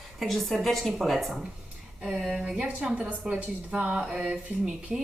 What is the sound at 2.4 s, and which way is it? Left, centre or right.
A woman's voice, right.